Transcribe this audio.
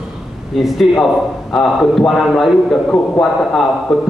Instead of Ketuanan Melayu, the.